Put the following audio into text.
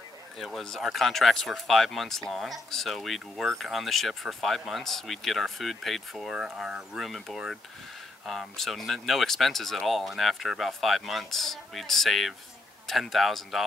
It was, our contracts were 5 months long, so we'd work on the ship for 5 months. We'd get our food paid for, our room and board, so no expenses at all. And after about 5 months, we'd save $10,000.